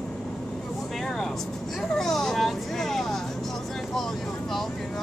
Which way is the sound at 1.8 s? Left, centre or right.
Centre.